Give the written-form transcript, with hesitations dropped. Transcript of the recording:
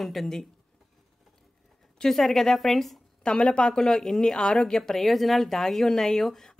ఉంటుంది. చూశారు కదా ఫ్రెండ్స్, తమలపాకులో ఎన్ని ఆరోగ్య ప్రయోజనాలు దాగి ఉన్నాయో.